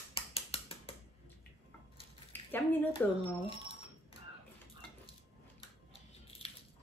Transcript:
Chấm với nước tương ngon.